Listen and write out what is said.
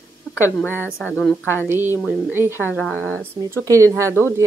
هكا الماس، هادو المقالي، المهم اي حاجة سميتو. كاينين هادو.